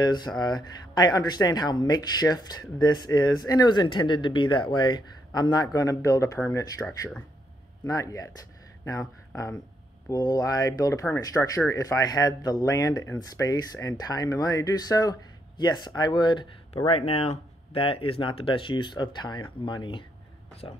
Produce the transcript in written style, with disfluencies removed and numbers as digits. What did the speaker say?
I understand how makeshift this is, and it was intended to be that way. I'm not going to build a permanent structure. Not yet. Now, will I build a permanent structure if I had the land and space and time and money to do so? Yes, I would. But right now, that is not the best use of time, money. So.